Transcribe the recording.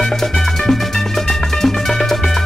(no speech)